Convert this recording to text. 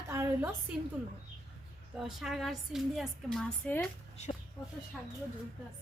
আর হইলো সিম তুলবো। তো শাক আর সিম দিয়ে আজকে মাছের কত শাকগুলো ঝুলতে আছে।